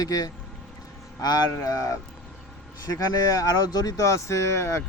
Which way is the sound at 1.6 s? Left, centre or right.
Left.